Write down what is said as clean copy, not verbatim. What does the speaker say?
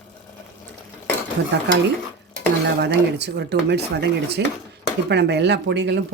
இப்போ தக்காளி நல்லா வதங்கிடுச்சு, ஒரு 2 மினிட்ஸ் வதங்கிடுச்சு. இப்போ நம்ம எல்லா பொடிகளும்.